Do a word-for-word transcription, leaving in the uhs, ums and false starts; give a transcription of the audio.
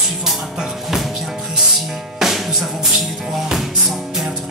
Suivant un parcours bien précis, nous avons filé droit sans perdre.